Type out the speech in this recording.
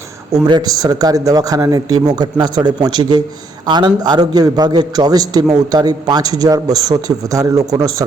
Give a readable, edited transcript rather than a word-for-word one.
ઉમરેઠ સરકારી દવાખાનાની ટીમો ઘટના સ્થળે પહોંચી ગઈ. આણંદ આરોગ્ય વિભાગે 24 ટીમો ઉતારી 5200થી વધારે લોકોનો.